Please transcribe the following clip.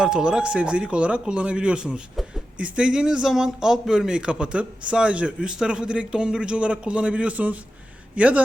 Olarak sebzelik olarak kullanabiliyorsunuz. İstediğiniz zaman alt bölmeyi kapatıp sadece üst tarafı direkt dondurucu olarak kullanabiliyorsunuz. Ya da